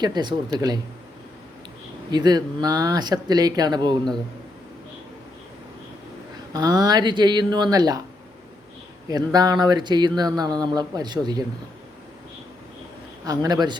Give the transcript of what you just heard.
സുഹൃത്തുക്കളെ, ഇത് നാശത്തിലേക്കാണ് പോകുന്നത്. ആര് ചെയ്യുന്നുവെന്നല്ല, എന്താണ് അവർ ചെയ്യുന്നതെന്നാണ് നമ്മൾ പരിശോധിക്കേണ്ടത്. അങ്ങനെ.